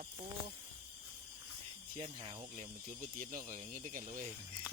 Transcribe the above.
ปู เทียนห้าหกเล่มจุดบ่ติดเนาะ ก็เงินด้วยกันเลยเว้ย